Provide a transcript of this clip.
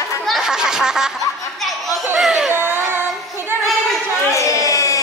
Okay, Kaden, ready to jump?